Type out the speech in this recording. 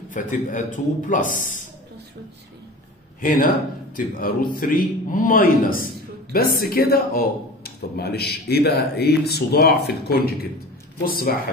فتبقى 2 plus. Plus root 3. هنا تبقى root 3 minus، بس كده. طب معلش، إيه بقى إيه الصداع في ال conjugate؟ بص بقى.